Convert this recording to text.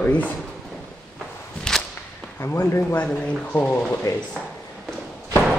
I'm wondering where the main hall is.